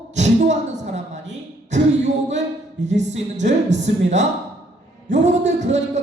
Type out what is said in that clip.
기도하는 사람만이 그 유혹을 이길 수 있는 줄 믿습니다. 여러분들, 그러니까.